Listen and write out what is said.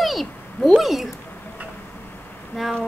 Boy! Now.